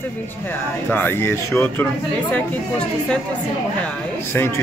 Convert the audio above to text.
R$ 120. Tá, e esse outro? Esse aqui custa R$ 105.